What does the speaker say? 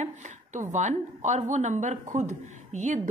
तो 1 और वो नंबर खुद, ये।